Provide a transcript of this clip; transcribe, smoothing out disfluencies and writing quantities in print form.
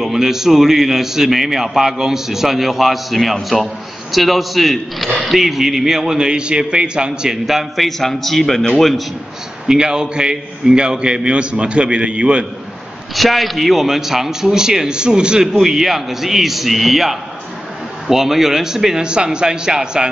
我们的速率呢是每秒8公尺，算就花10秒钟。这都是例题里面问的一些非常简单、非常基本的问题，应该 OK，应该 OK，没有什么特别的疑问。下一题我们常出现数字不一样，可是意思一样。我们有人是变成上山下山。